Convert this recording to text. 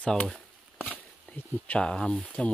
Xaus, thiab tsam coj mus.